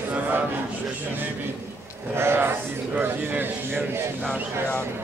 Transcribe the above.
Za nami grzesznymi, teraz i w godzinę śmierci naszej. Amen.